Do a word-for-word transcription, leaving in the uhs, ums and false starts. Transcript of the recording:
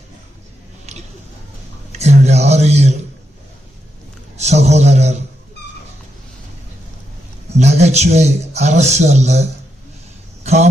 என்னுடைய ஆருயிர் சகோதரர், நகைச்சுவை அரசு அல்ல.